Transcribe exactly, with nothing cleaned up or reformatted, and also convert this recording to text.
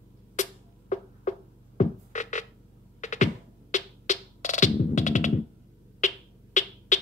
(no speech)